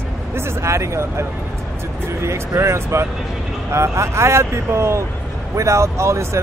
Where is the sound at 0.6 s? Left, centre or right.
Right.